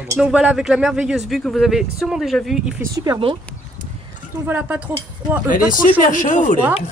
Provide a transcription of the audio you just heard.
Donc voilà, avec la merveilleuse vue que vous avez sûrement déjà vue, il fait super bon. Donc voilà, pas trop froid, pas trop chaud, Elle est super chaude. ni trop froid.